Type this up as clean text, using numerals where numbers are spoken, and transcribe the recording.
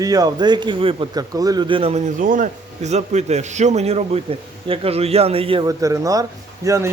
І я в деяких випадках, коли людина мені дзвонить і запитує, що мені робити, я кажу, я не є ветеринар, я не